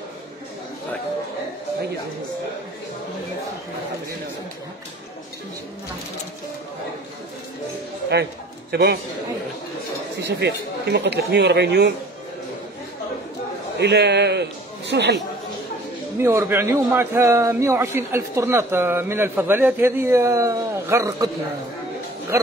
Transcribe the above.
هاي c'est bon سي شفيق، كيما قلت لك 140 يوم إلى شو الحل؟ 140 يوم معناتها 120 ألف طرناطة من الفضلات هذه غرقتنا.